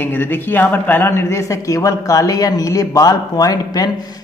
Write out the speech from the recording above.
तो देखिए यहाँ पर पहला निर्देश है, केवल काले या नीले ball point pen.